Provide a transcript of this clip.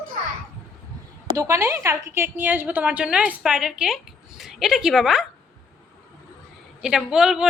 দোকানে কালকে কেক নিয়ে আসবো তোমার জন্য, স্পাইডার কেক। এটা কি বাবা? এটা বলবো।